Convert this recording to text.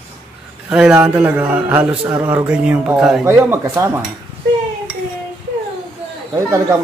Kailangan talaga halos araw-araw ganyan yung pagkain. Oo, kayo magkasama. Kayo talaga.